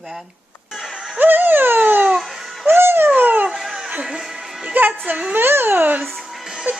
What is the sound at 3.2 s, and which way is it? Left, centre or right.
Dog, right.